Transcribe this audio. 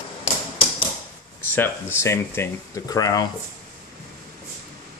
Except the same thing, the crown.